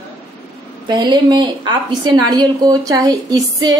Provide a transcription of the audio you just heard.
पहले मैं आप इसे नारियल को चाहे इससे।